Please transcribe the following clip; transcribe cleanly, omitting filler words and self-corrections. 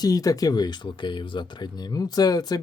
І таки вийшло Київ за 3 дні. Ну, це.